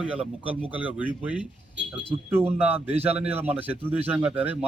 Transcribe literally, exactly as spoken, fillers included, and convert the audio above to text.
ఇలా ముక్కలు ముక్కలుగా విడిపోయి ఇలా చుట్టూ ఉన్న దేశాలని ఇలా మన శత్రు దేశంగా తయారై.